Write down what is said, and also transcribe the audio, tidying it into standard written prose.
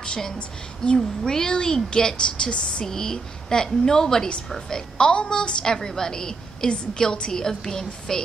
You really get to see that nobody's perfect. Almost everybody is guilty of being fake.